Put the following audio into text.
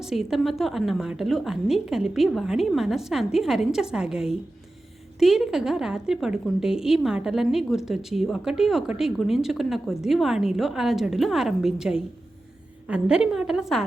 సీతమ్మతో అన్న మాటలు అన్నీ కలిపి వాణి మనశ్శాంతి హరించసాగాయి. తీరికగా రాత్రి పడుకుంటే ఈ మాటలన్నీ గుర్తొచ్చి ఒకటి ఒకటి గుణించుకున్న కొద్దీ వాణిలో అలజడులు ఆరంభించాయి. అందరి మాటల.